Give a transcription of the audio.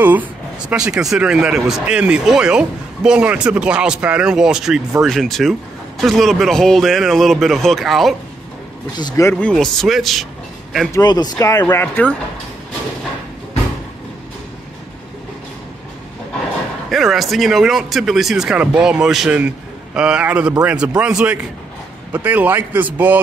Move, especially considering that it was in the oil. Bowling on a typical house pattern, Wall Street version 2. There's a little bit of hold in and a little bit of hook out, which is good. We will switch and throw the Skyraptor. Interesting, you know, we don't typically see this kind of ball motion out of the brands of Brunswick, but they like this ball.